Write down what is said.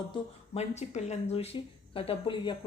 వద్దు, మంచి పిల్లని చూసి డబ్బులు ఇవ్వకుండా.